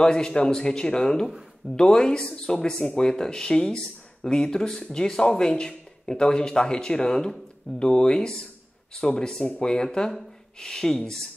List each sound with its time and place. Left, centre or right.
0.0 s a man's voice: centre